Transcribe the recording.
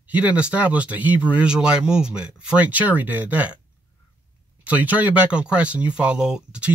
He didn't establish the Hebrew Israelite movement. Frank Cherry did that. So you turn your back on Christ and you follow the